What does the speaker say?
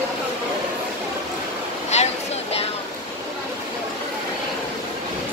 Adam, slow down.